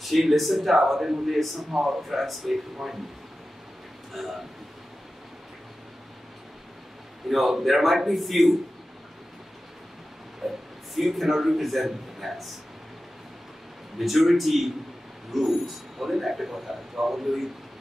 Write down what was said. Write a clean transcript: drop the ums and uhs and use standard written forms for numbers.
সেই লেসনটা আমাদের মধ্যে somehow translate হয়নি। There might be few, but few cannot represent the mass. Majority rules. বলেন একটা কথা, তো আমাদের ওই।